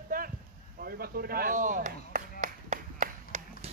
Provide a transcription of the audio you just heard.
Bra jobbat, Torgeir.